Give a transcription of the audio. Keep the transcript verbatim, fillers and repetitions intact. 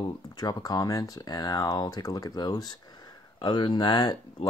Drop a comment and I'll take a look at those. Other than that,